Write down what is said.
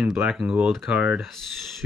Black and gold card.